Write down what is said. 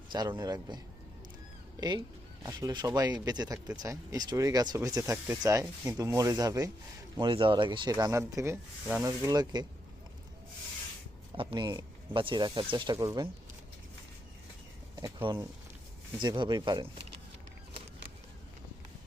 চারণে রাখবে। এই আসলে সবাই বেঁচে থাকতে চায়, স্ট্রবেরি গাছও বেঁচে থাকতে চায়, কিন্তু মরে যাবে। মরে যাওয়ার আগে সে রানার দেবে। রানারগুলোকে আপনি বাঁচিয়ে রাখার চেষ্টা করবেন এখন যেভাবেই পারেন।